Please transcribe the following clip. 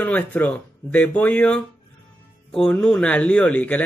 Nuestro de pollo con una alioli que le